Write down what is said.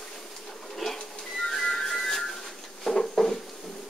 Yeah.